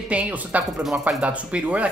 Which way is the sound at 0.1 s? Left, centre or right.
Right.